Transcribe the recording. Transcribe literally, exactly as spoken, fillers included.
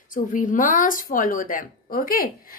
So we must follow them. Okay.